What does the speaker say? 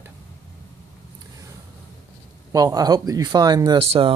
Well, I hope that you find this